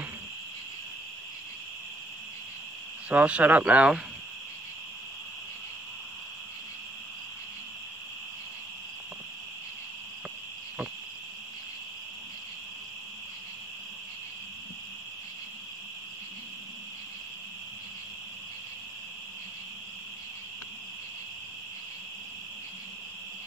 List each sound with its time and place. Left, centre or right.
3.1 s speech: centre